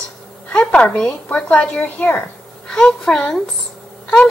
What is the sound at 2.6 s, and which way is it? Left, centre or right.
Speech, centre.